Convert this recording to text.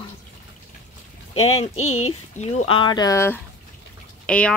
And if you are the AR.